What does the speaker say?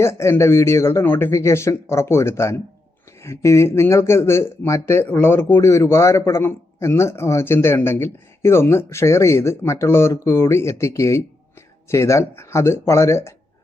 എന്റെ വീഡിയോകളുടെ നോട്ടിഫിക്കേഷൻ ഉറപ്പുവരുത്താനും, ഇനി നിങ്ങൾക്കിത് മറ്റുള്ളവർ കൂടി ഒരു ഉപകാരപ്പെടണം എന്ന് ചിന്തയുണ്ടെങ്കിൽ ഇതൊന്ന് ഷെയർ ചെയ്ത് മറ്റുള്ളവർക്ക് കൂടി എത്തിക്കുകയും ചെയ്താൽ അത് വളരെ